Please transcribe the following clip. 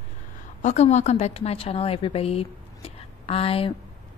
Welcome back to my channel, everybody. I